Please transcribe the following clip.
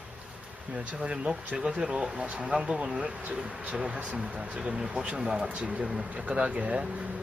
네, 제가 지금 녹 제거제로 상당 부분을 지금 제거를 했습니다. 지금 보시는 바와 같이 이제는 깨끗하게.